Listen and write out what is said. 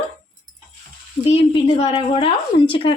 బియ్యం పిండి ద్వారా కూడా మంచిగా.